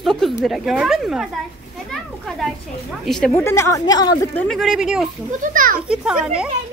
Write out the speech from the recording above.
9 lira, gördün mü? Neden bu kadar şey var? İşte burada ne aldıklarını görebiliyorsun. Kutu da İki tane.